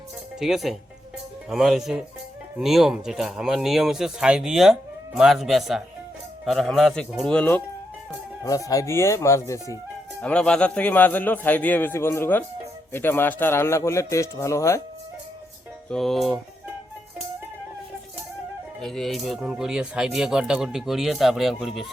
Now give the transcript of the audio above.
ঠিক আছে? আমার হচ্ছে নিয়ম যেটা, আমার নিয়ম হচ্ছে ছাই দিয়া মাছ বেচা। কারণ আমরা আছি ঘরুয়া লোক, আমরা ছাই দিয়ে মাছ বেশি। আমরা বাজার থেকে মাছ এলেও ছাই দিয়ে বেশি বন্ধুঘর। এটা মাছটা রান্না করলে টেস্ট ভালো হয়। তো এই যে এই বেতন করিয়ে ছাই দিয়ে গড্ডা গড্ডি করিয়ে তারপরে আমি করি বেশি।